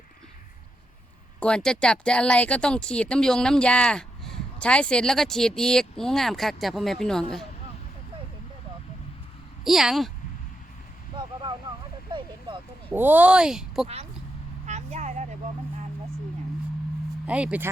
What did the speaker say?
ก่อนจะจับจะอะไรก็ต้องฉีดน้ำยงน้ำยา ใช้เสร็จแล้วก็ฉีดอีกงูงามคักจ้ะพ่อแม่พี่น้องเอ้ย อีหยัง บอกก็เบาน้องเขาจะเคยเห็นดอกตัวนี้ โอ้ยพวก ถามยายแล้วเดี๋ยวบอกมันอ่านว่าซื้อหยัง ไอ้ไป